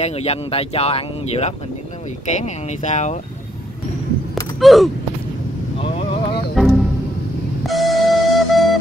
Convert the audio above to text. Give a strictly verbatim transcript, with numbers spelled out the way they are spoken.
Người dân người ta cho ăn nhiều lắm, hình như nó bị kén ăn hay sao á.